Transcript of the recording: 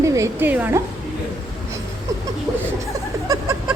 Wait ചെയ്യുവാണ്.